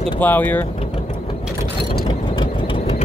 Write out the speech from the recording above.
The plow here.